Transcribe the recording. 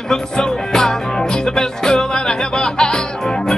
Looks so fine, she's the best girl that I ever had.